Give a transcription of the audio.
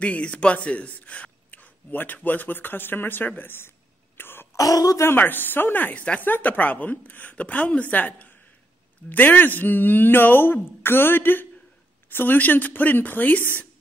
These buses. What was with customer service? All of them are so nice. That's not the problem. The problem is that there is no good solutions put in place.